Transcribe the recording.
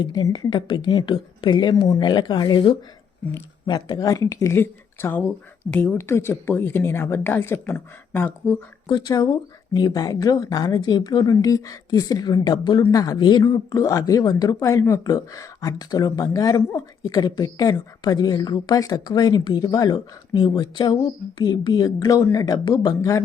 Pregnant అంట pregnant, పెళ్ళే 3 నెలలు కాలేదు, మీ అత్తగారింటికి వెళ్ళి చావు, దేవుడితో చెప్పు, ఇక నేను అబద్ధాలు చెప్పను. నాకు వచ్చావు, నీ బ్యాగ్లో నాన్న జేబులో నుండి తీసినటువంటి డబ్బులున్న అవే నోట్లు, అవే 100 రూపాయల నోట్లు, అర్ధతులం బంగారము ఇక్కడ పెట్టాను, 10,000 రూపాయలు తక్కువైన బీరువాలో. నీవు వచ్చావు, బ్యాగ్లో ఉన్న డబ్బు బంగారం.